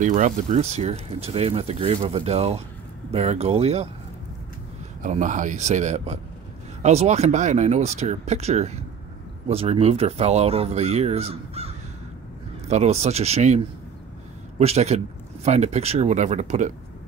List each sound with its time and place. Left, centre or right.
0.0 s speech: right
5.0 s speech: right
14.6 s speech: right